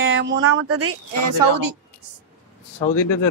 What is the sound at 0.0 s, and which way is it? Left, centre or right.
Speech, right.